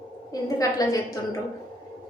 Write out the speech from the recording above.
ఎందుకు అట్లా చేస్తుండ్రు?